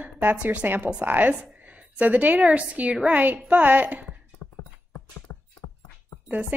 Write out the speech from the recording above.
That's your sample size. So the data are skewed right, but the